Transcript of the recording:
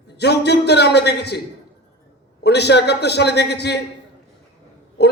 যুগ যুগ ধরে আমরা দেখেছি, 1971 সালে দেখেছি।